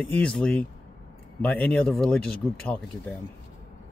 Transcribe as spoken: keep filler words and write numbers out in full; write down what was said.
Easily by any other religious group talking to them.